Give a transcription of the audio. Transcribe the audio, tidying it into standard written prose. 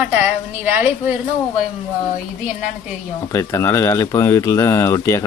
மாட்ட. நீ வேலைக்கு போயிருந்தா உன் இது என்னன்னு தெரியும். அப்போ இத்தனை நாள் வேலைக்கு போய் வீட்டில் தான் ஒட்டியாக.